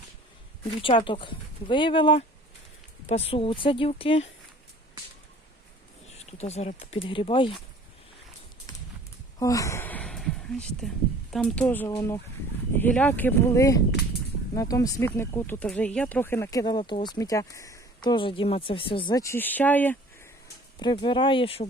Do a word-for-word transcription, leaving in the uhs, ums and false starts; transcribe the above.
Дівчаток вивела, пасуться дівки. Тут я зараз підгрібаю. О, бачите, там теж воно гіляки були на тому смітнику. Тут вже я трохи накидала того сміття. Теж Діма це все зачищає, прибирає, щоб.